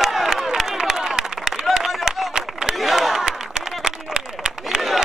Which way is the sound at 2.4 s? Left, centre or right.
Centre.